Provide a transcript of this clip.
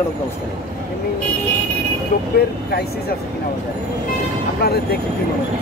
ব্যবস্থা নেব। এমনি দ্রব্যের ক্রাইসিস আছে কিনা বাজারে আপনাদের দেখে কি মনে হয়?